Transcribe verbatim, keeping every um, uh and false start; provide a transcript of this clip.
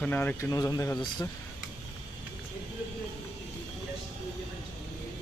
এখানে আরেকটি নৌযান দেখা যাচ্ছে।